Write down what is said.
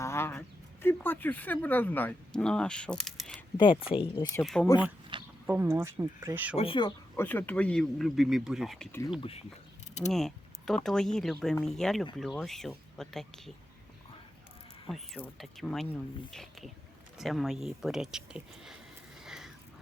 А, ти бачиш, все вона знає. Ну а що? Де цей ось помощник прийшов? Ось твої любимі бурячки, ти любиш їх? Ні, то твої любимі, я люблю ось отакі. Ось такі манюнечки. Це мої бурячки.